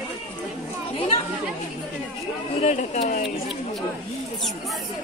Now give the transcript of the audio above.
पूरा ढका हुआ है।